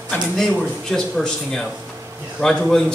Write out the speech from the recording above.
I mean, they were just bursting out. Yeah. Roger Williams.